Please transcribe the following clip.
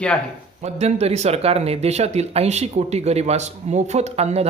आहे. मध्यंतरी सरकारने देशातील 80 कोटी गरिबांस मोफत अन्नधान्य.